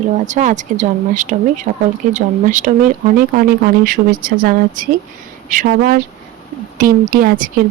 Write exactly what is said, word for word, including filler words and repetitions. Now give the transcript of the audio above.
ভালো আছো। আজকে জন্মাষ্টমী, সকলকে জন্মাষ্টমীর অনেক অনেক অনেক শুভেচ্ছা জানাচ্ছি। সবার দিনটি আজকের।